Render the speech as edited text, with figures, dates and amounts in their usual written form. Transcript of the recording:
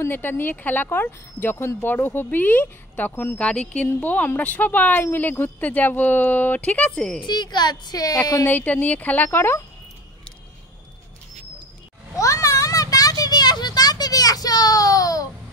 এটা নিয়ে খেলা কর, যখন বড় হবি তখন গাড়ি কিনবো, আমরা সবাই মিলে ঘুরতে যাব, ঠিক আছে? ঠিক আছে। এখন এইটা নিয়ে খেলা করো। ও মা, ও মা, তাড়াতাড়ি আসো, তাড়াতাড়ি আসো।